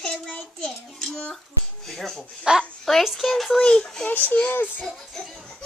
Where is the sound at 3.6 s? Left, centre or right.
Centre.